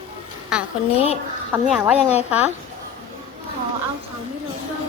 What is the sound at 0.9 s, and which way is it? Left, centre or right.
Speech, centre.